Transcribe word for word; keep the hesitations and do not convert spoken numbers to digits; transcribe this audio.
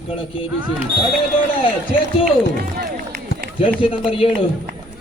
KBC ತಡೆಗೋಡೆ Chethu, Jersey number ಏಳು.